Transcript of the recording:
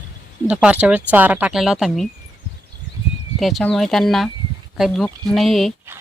दुपारच्या वेळेस चारा टाकलेला होता मी, त्याच्यामुळे त्यांना काही भूक नाही आहे.